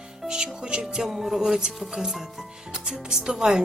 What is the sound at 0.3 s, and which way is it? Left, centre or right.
Music, right.